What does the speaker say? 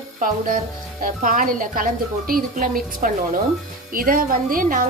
Powder பாலில் கலந்து போட்டு இதுக்குள்ளே மிக்ஸ் பண்ணணும். இதை வந்து நாங்கள்.